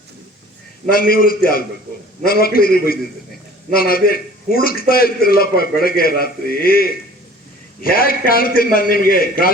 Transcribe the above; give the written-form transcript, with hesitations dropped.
ನಾನು ನಿವೃತ್ತಿ ಆಗ್ಬೇಕು, ನನ್ನ ಮಕ್ಕಳಿಗೆ ಬೈದಿದ್ದೀನಿ. ನಾನು ಅದೇ ಹುಡುಕ್ತಾ ಇರ್ತಿರಲ್ಲಪ್ಪ ಬೆಳಗ್ಗೆ ರಾತ್ರಿ, ಹೇಗೆ ಕಾಣ್ತೀನಿ ನಾನು ನಿಮಗೆ?